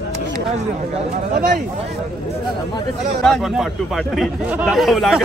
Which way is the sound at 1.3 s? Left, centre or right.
Right.